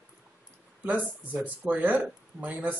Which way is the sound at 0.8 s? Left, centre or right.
Right.